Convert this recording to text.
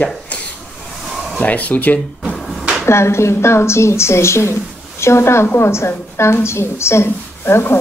来，淑娟。兰平道记此训，修道过程当谨慎，而恐。